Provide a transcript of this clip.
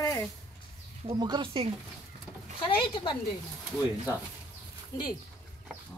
Enggo megersing. Sada itu bande. Ue, entar. Ndi.